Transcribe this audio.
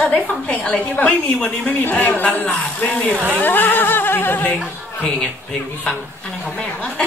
เราได้ฟังเพลงอะไรที่แบบ ไม่มีวันนี้ไม่มีเพลงตลาดไม่มีเพลง mass มีแต่เพลงอย่างเงี้ยเพลงที่ฟังอะไรของแม่วะ